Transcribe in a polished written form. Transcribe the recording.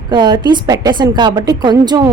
తీసి పెట్టేశాను కాబట్టి కొంచెం.